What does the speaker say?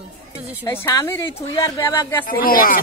এই স্বামীর এই থুইয়ার ব্যবাক গেছে।